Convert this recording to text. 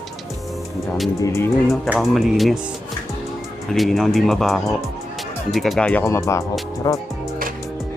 Ang daming bilihin, no? Tsaka malinis. Malinaw, hindi mabaho. Hindi kagaya ko mabaho. Charot.